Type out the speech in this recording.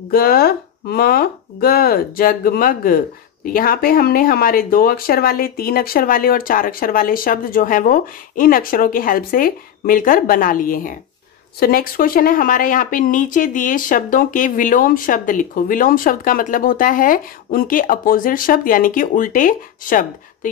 ग म ग, जगमग। तो यहाँ पे हमने हमारे 2 अक्षर वाले, 3 अक्षर वाले और 4 अक्षर वाले शब्द जो हैं वो इन अक्षरों की हेल्प से मिलकर बना लिए हैं। So next question है हमारा यहाँ पे, नीचे दिए शब्दों के विलोम शब्द लिखो। विलोम शब्द का मतलब होता है उनके अपोजिट शब्द, यानी कि उल्टे शब्द। तो